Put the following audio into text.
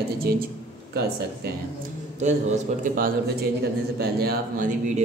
कैसे चेंज कर सकते हैं। तो इस हॉटस्पॉट के पासवर्ड को चेंज करने से पहले आप हमारी वीडियो।